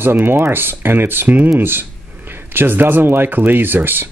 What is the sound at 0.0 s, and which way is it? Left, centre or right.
Speech, right.